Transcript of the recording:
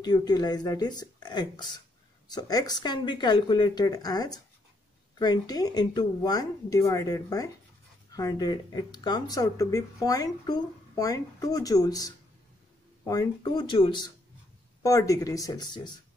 Utilized, that is X. So X can be calculated as 20 into 1 divided by 100. It comes out to be 0.2 joules, 0.2 joules per degree Celsius.